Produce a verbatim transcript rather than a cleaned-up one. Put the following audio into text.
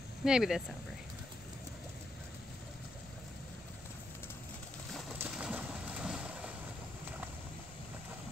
Maybe this over.